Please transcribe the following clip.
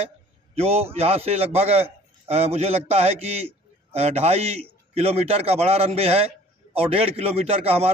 जो यहाँ से लगभग मुझे लगता है कि 2.5 किलोमीटर का बड़ा रनवे है और 1.5 किलोमीटर का हमारा।